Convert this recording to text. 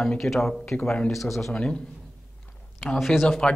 हामी के को बारेमा डिस्कस गर्छौँ भने फेज अफ।